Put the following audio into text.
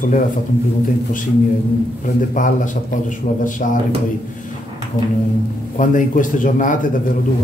Follera ha fatto un primo tempo simile, prende palla, si appoggia sull'avversario, poi quando è in queste giornate è davvero duro.